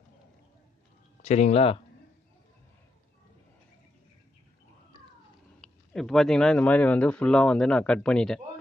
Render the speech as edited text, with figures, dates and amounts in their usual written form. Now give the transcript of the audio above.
சரிங்களா? இப்போ பார்த்தீங்கன்னா இந்த மாதிரி வந்து ஃபுல்லாக வந்து நான் கட் பண்ணிட்டேன்.